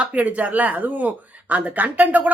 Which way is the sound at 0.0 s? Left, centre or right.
Right.